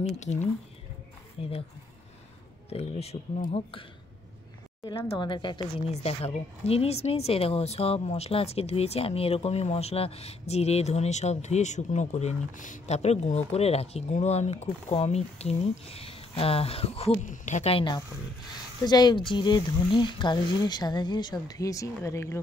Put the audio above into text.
আমি কিনি। এই দেখো, তো এগুলো শুকনো হোক। এলাম তোমাদেরকে একটা জিনিস দেখাবো। জিনিস মিন্স এই দেখো, সব মশলা আজকে ধুয়েছি আমি। এরকমই মশলা জিরে ধনে সব ধুয়ে শুকনো করে নিই, তারপরে গুঁড়ো করে রাখি। গুঁড়ো আমি খুব কমই কিনি, খুব ঠেকাই না পড়লে। তো যাই হোক, জিরে ধনে কালো জিরে সাদা জিরে সব ধুয়েছি। এবার এগুলো।